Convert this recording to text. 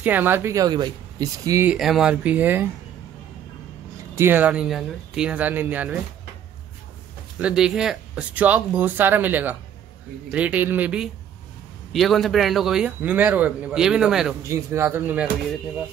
इसकी MRP क्या होगी भाई? इसकी MRP है 3099। 3099। मतलब देखें स्टॉक बहुत सारा मिलेगा रिटेल में भी। ये कौन सा ब्रांड होगा भैया? नुमेरो है अपने पास। ये भी नुमेरो। जीन्स में ज़्यादातर नुमेरो ये भी अपने पास।